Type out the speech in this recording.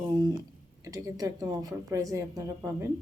এবং এটা কিন্তু একদম অফার প্রাইসে আপনারা পাবেন।